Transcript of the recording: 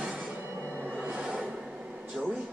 Joey?